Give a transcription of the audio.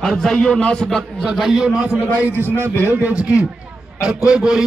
और जाइयो नास लगाई जिसने भेल देज की, और कोई गोली।